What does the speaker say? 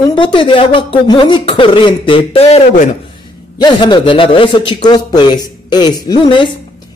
Un bote de agua común y corriente. Pero bueno, ya dejando de lado eso, chicos, pues es lunes.